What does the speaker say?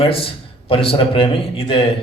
ಪರಿಸರ ಪ್ರೇಮಿ ಇದೇ.